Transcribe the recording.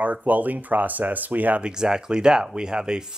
Arc welding process, we have exactly that. We have a